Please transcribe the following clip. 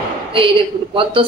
এই দেখুন কত।